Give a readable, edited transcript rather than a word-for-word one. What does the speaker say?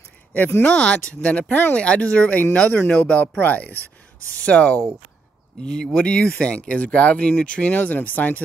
If not, then apparently I deserve another Nobel Prize. So, what do you think? Is gravity neutrinos, and if scientists